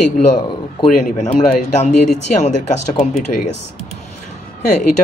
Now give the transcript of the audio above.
এগুলো করিয়ে নেবেন। আমরা ডান দিয়ে দিচ্ছি, আমাদের কাজটা কমপ্লিট হয়ে গেছে। হ্যাঁ, এটা।